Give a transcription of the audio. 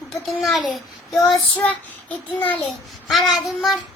34, യോശുവ 24, ആരാധ്യന്മാർ.